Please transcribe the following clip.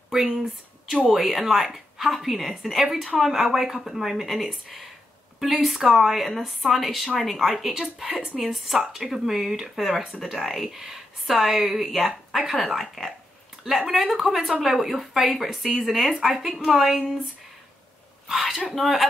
brings joy and like happiness. And every time I wake up at the moment and it's blue sky and the sun is shining, it just puts me in such a good mood for the rest of the day. So yeah, I kind of like it. Let me know in the comments down below what your favourite season is. I think mine's, I don't know. At